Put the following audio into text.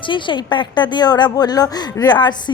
সেই প্যাকটা দিয়ে ওরা বলল আর।